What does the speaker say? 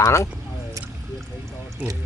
ហ្នឹង។